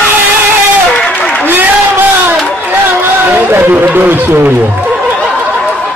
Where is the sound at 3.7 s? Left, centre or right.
Right.